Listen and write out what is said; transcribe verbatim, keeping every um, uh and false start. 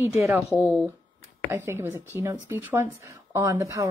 Did a whole, I think it was a keynote speech once on the power.